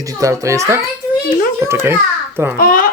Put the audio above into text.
Digital to jest, tak? No. Poczekaj. Tak. O!